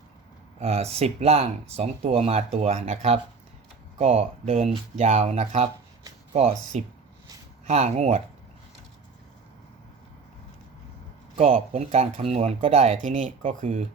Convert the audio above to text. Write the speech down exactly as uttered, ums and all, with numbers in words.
สิบล่าง สอง ตัวมาตัวนะครับ ก็เดินยาวนะครับ ก็ สิบห้า งวด ก็ผลการคำนวณก็ได้ที่นี่ก็คือ